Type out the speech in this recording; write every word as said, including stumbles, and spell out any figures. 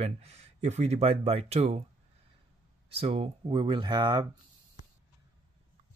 If we divide by two, so we will have